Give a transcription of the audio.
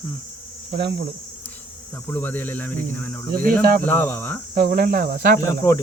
உடம்புழு. இந்த புழு வதைகள் எல்லாம் இருக்கணும். என்ன இது அப்படியே சாப்பிடலாம். லாவாவா? உடம்பு லாவா சாப்பிடலாம். புரோட்டீன்.